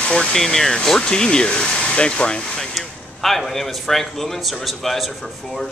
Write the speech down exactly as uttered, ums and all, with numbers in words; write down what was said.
fourteen years. fourteen years. Thanks, Brian. Thank you. Hi, my name is Frank Lumen, Service Advisor for Ford.